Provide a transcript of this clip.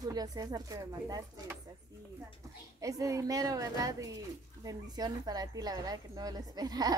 Julio César, que me mandaste así ese dinero, ¿verdad? Y bendiciones para ti, la verdad que no me lo esperaba.